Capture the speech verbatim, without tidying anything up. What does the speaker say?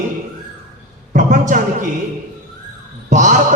ప్రపంచానికి భారత.